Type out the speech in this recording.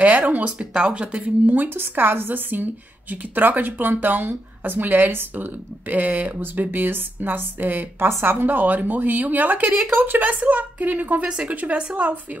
Era um hospital que já teve muitos casos assim, de que troca de plantão, as mulheres, os bebês passavam da hora e morriam, e ela queria que eu estivesse lá, queria me convencer que eu estivesse lá.